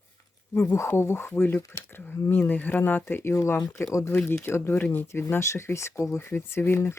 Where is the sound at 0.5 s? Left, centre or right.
Left.